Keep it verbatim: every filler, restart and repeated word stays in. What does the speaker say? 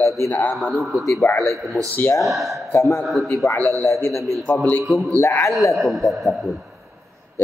Alladzina amanu kutiba alaikumusiyam kama kutiba alal ladzina min qablikum la'allakum tattaqun.